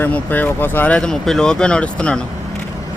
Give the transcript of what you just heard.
30, ఒక్కోసారి అయితే 30 లోపే నడుస్తున్నాను.